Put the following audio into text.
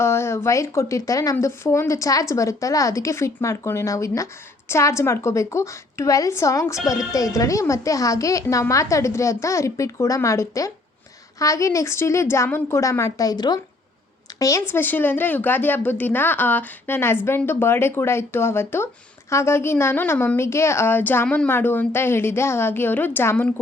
Wire ಕೊಟ್ಟಿರ್ತಾರೆ. ನಮ್ಮದು ಫೋನ್ದು ಚಾರ್ಜ್ ಬರುತ್ತಲ್ಲ, ಅದಕ್ಕೆ ಫಿಟ್ ಮಾಡ್ಕೊಂಡು ನಾವು ಇದನ್ನ ಚಾರ್ಜ್ ಮಾಡ್ಕೋಬೇಕು. 12 ಸಾಂಗ್ಸ್ ಬರುತ್ತೆ ಇದರಲ್ಲಿ. ಮತ್ತು ಹಾಗೆ ನಾವು ಮಾತಾಡಿದರೆ ಅದನ್ನ ರಿಪೀಟ್ ಕೂಡ ಮಾಡುತ್ತೆ. ಹಾಗೆ ನೆಕ್ಸ್ಟ್ ಇಲ್ಲಿ ಜಾಮೂನ್ ಕೂಡ ಮಾಡ್ತಾಯಿದ್ರು. ಏನು ಸ್ಪೆಷಲ್ ಅಂದರೆ ಯುಗಾದಿ ಹಬ್ಬದ ದಿನ ನನ್ನ ಹಸ್ಬೆಂಡ್ದು ಬರ್ಡೇ ಕೂಡ ಇತ್ತು ಅವತ್ತು. ಹಾಗಾಗಿ ನಾನು ನಮ್ಮ ಮಮ್ಮಿಗೆ ಜಾಮೂನ್ ಮಾಡು ಅಂತ ಹೇಳಿದ್ದೆ. ಹಾಗಾಗಿ ಅವರು ಜಾಮೂನ್.